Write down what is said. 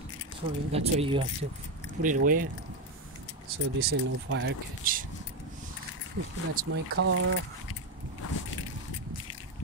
So that's why you have to put it away. So this is no fire catch. That's my car.